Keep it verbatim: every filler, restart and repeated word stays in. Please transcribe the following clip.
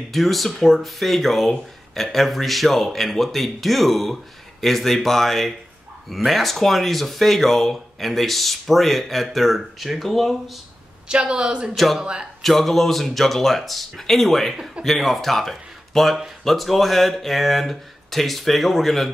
Do support Faygo at every show, and what they do is they buy mass quantities of Faygo and they spray it at their gigolos? Juggalos and Jug juggalettes. Juggalos and juggalettes. Anyway, we're getting off topic. But let's go ahead and taste Faygo. We're gonna